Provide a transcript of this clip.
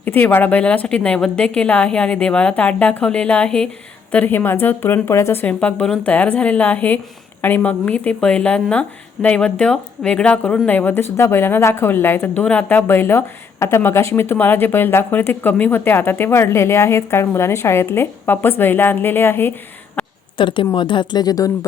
इथे वाडाबैलासाठी नैवेद्य केला आहे आणि देवाला ताट दाखवलेलं आहे. तर हे माझं पुरणपोळ्याचा स्वयंपाक बनवून तयार झालेला आहे आणि मग मी ते बैलांना नैवेद्य वेगळा करून नैवेद्यसुद्धा बैलांना दाखवलेला आहे. तर दोन आता बैल, आता मगाशी मी तुम्हाला जे बैल दाखवले ते कमी होते, आता ते वाढलेले आहेत, कारण मुलाने शाळेतले वापस बैल आणलेले आहे. तर ते मधातले जे दोन.